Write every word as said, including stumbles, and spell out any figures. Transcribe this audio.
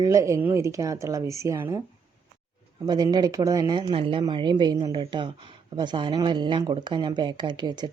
എങ്ങും ഇരിക്കാത്തുള്ള ബിസിയാണ്. അപ്പോൾ അതിന്റെ ഇടയ്ക്കൂടെ തന്നെ നല്ല മഴയും പെയ്യുന്നുണ്ട് കേട്ടോ. അപ്പോൾ സാധനങ്ങളെല്ലാം കൊടുക്കാൻ ഞാൻ പാക്കാക്കി വെച്ചിട്ടുണ്ട്.